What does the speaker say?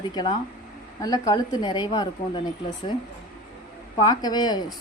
பதிக்கலாம். நல்ல கழுத்து நிறைவாக இருக்கும். இந்த நெக்லஸ்ஸு பார்க்கவே.